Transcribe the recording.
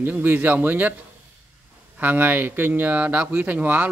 Những video mới nhất. Hàng ngày kênh Đá Quý Thanh Hóa.